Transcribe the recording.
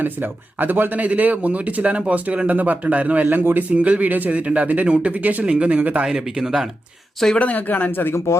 മനസ്സിലാവും. അതുപോലെ തന്നെ ഇതിൽ 300 ചില്ലാനം പോസ്റ്റുകൾ ഉണ്ടെന്ന് പറഞ്ഞിട്ടുണ്ടായിരുന്നു. എല്ലാം കൂടി സിംഗിൾ വീഡിയോ ചെയ്തിട്ടുണ്ട്. അതിന്റെ നോട്ടിഫിക്കേഷൻ ലിങ്ക് നിങ്ങൾക്ക് താഴെ ലഭിക്കുന്നതാണ്. സോ ഇവിടെ നിങ്ങൾക്ക് കാണാൻ സാധിക്കും.